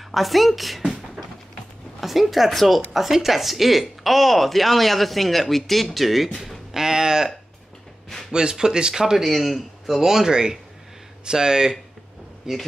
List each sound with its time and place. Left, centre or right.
0.1 s speech: centre
6.7 s speech: centre